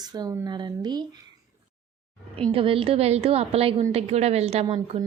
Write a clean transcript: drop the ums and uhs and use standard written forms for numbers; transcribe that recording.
ఉన్నారండి. ఇంకా వెళ్తూ వెళ్తూ అప్పలాయగుంటకి కూడా వెళ్తాం అనుకున్నాం.